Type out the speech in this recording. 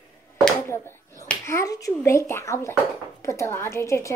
How did you make that? I was like, put the laundry detergent.